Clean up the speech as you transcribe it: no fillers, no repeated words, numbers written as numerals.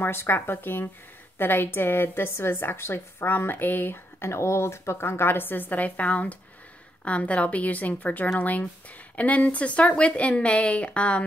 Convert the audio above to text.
More scrapbooking that I did. This was actually from an old book on goddesses that I found that I'll be using for journaling. And then to start with in May,